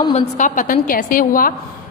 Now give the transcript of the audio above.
वंश का पतन कैसे हुआ?